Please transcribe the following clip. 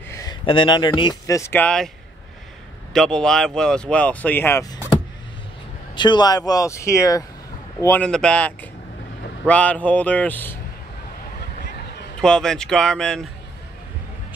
And then underneath this guy, double live well as well. So you have two live wells here, one in the back, rod holders, 12-inch Garmin.